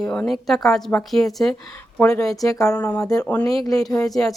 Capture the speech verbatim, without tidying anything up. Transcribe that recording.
অনেকটা কাজ বাকি আছে, পড়ে রয়েছে, কারণ আমাদের অনেক লেট হয়েছে আজ।